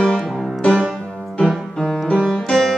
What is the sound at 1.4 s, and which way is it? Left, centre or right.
Music, centre.